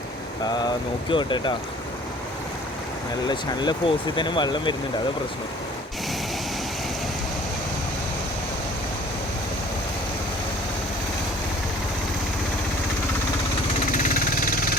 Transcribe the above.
നോക്കി നോട്ടെ കേട്ടാ. നല്ല നല്ല ഫോഴ്സിൽ തന്നെ വെള്ളം വരുന്നുണ്ട്, അതാ പ്രശ്നം.